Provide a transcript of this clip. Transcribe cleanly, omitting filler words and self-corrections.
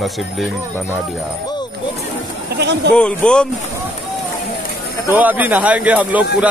शिवलिंग बना दिया। बोल बम। तो अभी नहाएंगे हम लोग पूरा।